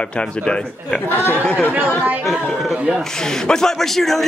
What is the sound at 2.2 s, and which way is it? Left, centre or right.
Speech, centre.